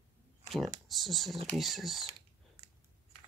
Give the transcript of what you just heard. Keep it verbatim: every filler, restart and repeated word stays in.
Peanuts. This is Reese's.